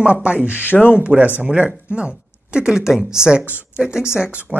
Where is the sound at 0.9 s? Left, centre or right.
Right.